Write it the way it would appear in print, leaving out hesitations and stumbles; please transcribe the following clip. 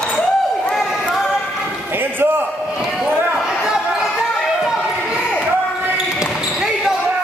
Hands up. Hands up, hands up. There you go.